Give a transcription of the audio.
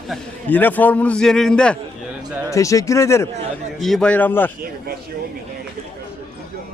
Yine formunuz yerinde. Yerinde, evet. Teşekkür ederim. İyi bayramlar.